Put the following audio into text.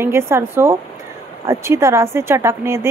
सरसों अच्छी तरह से चटकने दें।